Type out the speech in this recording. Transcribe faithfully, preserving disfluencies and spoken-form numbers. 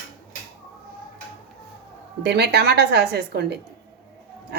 దీని మీద టమాటా సాస్ వేసుకోండి.